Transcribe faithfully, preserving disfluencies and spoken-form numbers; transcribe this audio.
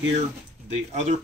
Here, the other